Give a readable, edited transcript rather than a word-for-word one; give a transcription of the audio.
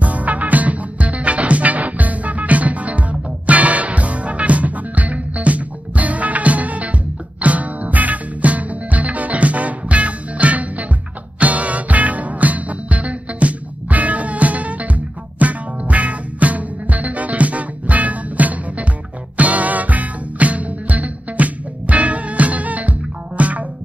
(no speech)